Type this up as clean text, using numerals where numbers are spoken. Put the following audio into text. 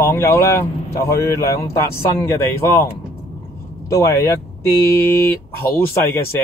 網友咧就去兩笪新嘅地方，都係一啲好細嘅社。